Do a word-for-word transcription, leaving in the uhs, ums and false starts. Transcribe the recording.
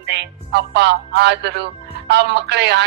ಅಪ್ಪ ಆದರೂ ಆ ಮಕ್ಕಳಿಗೆ.